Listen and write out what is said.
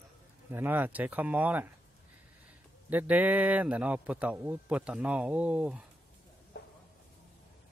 Ntawm no tsev kho mob na. Deb deb ntawm no puag tom ub puag tom no.